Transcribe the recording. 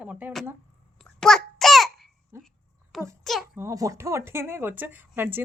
മുട്ട എവിടുന്നാ? പൊട്ട്. പൊട്ട്. ആ, മുട്ട പൊട്ടിന്നേ കൊച്ച് ഫ്രിഡ്ജിൽ.